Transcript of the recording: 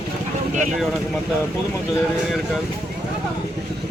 நன்றி, வணக்கம். மற்ற பொதுமக்கள் எதுவும் இருக்காது.